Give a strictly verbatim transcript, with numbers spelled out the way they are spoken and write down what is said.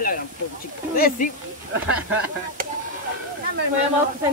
La gran puchica. Sí. Podemos.